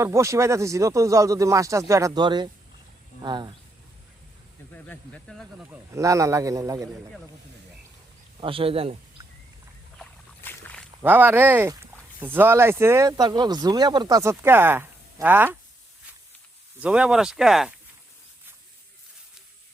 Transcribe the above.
বসি বাইদা থইছি, নতুন জল যদি মাছ টাছ দু একটা ধরে। হ্যাঁ, না না, লাগে না, লাগে না, লাগে অসুবিধা নেই। বাবা রে, জল আইছে তখন জমিয়া পড়তা কা? হ্যাঁ, জমিয়া পড়াস কা?